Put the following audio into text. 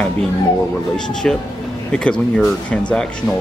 Kind of being more relationship, because when you're transactional,